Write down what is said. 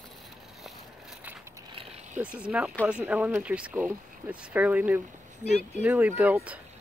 This is Mount Pleasant Elementary School. It's fairly newly built.